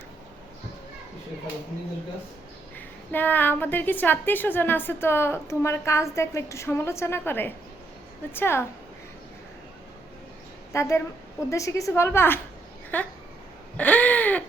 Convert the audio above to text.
কিসের খারাপ নিজের কাজ? না, আমাদের কিছু আত্মীয় স্বজন আছে তো, তোমার কাজ দেখলে একটু সমালোচনা করে, বুঝছো? তাদের উদ্দেশ্যে কিছু বলবা?